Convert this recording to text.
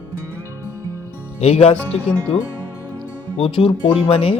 এই গাছটি কিন্তু প্রচুর পরিমাণে